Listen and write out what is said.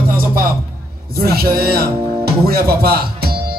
Nso pap ɛduru hwehwɛ yɛn a wohu yɛ papa a.